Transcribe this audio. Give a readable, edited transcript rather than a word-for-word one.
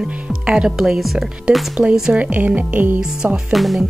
Add a blazer. This blazer in a soft feminine